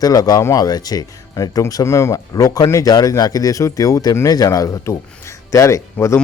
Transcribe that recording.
લગાવવામાં આવ્યા છે અને ટૂંક સમયમાં લોખંડની જાળી નાખી દેશું તેવું તેમણે જણાવ્યું હતું. ત્યારે વધુ.